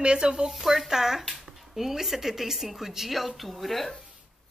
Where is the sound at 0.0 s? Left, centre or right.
Right.